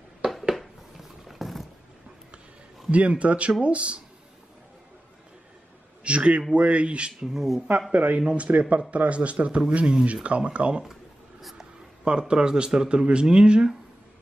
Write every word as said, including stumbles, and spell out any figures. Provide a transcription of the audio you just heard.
The Untouchables. Joguei bué isto no... Ah, espera aí, não mostrei a parte de trás das Tartarugas Ninja. Calma, calma. Parte de trás das Tartarugas Ninja.